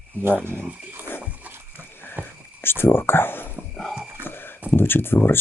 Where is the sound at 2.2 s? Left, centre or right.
Right.